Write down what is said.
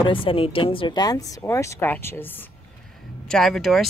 Notice any dings or dents or scratches. Driver door